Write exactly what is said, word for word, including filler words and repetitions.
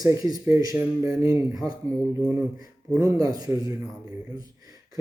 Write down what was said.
sekiz Perşembenin hak mı olduğunu, bunun da sözünü alıyoruz.